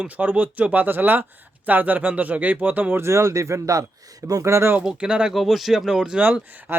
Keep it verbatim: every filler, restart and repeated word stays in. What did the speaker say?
সর্বোচ্চ বাতাসালা charger fan দর্শক, এই প্রথম অরিজিনাল ডিফেন্ডার। এবং কেনার কেনার আগে অবশ্যই আপনি অরিজিনাল।